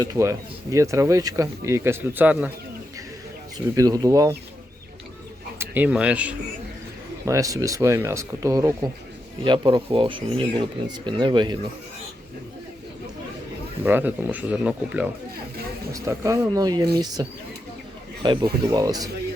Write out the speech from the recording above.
Твоє. Є травичка, є якась люцерна, собі підгодував і маєш собі своє м'яско. Того року я порахував, що мені було, в принципі, невигідно брати, тому що зерно купляв. Ось так, але воно є місце, хай би годувалося.